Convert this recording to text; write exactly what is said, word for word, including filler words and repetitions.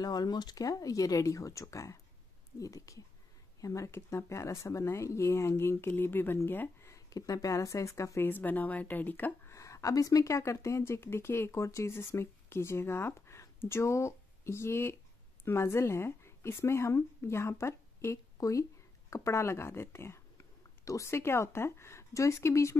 Almost क्या ये ready हो चुका है। ये देखिए ये हमारा कितना प्यारा सा बना है। ये हैंगिंग के लिए भी बन गया है। कितना प्यारा सा इसका फेस बना हुआ है टेडी का। अब इसमें क्या करते हैं, देखिए एक और चीज इसमें कीजिएगा आप, जो ये मजल है इसमें हम यहाँ पर एक कोई कपड़ा लगा देते हैं, तो उससे क्या होता है जो इसके बीच में।